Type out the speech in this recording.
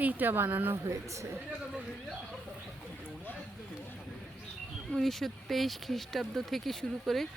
এইটা বানানো হয়েছে। 1923 খ্রিস্টাব্দ থেকে শুরু করে।